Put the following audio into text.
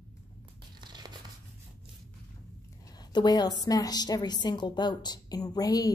The whale smashed every single boat, enraged.